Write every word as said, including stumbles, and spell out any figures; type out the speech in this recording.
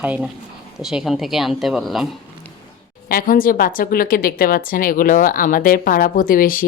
খাই না, তো সেখান থেকে আনতে বললাম। এখন যে বাচ্চাগুলোকে দেখতে পাচ্ছেন এগুলো আমাদের পাড়া প্রতিবেশী।